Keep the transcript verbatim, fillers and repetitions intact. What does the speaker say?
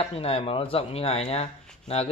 Như này mà nó rộng như này nhá, là cái.